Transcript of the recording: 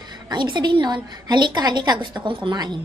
Ang ibig sabihin nun, halika, halika, gusto kong kumain.